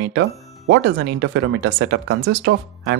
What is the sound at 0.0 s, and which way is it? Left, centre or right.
Speech, right.